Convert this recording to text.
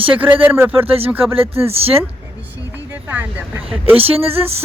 Teşekkür ederim röportajımı kabul ettiğiniz için. Bir şey değil efendim. Eşinizin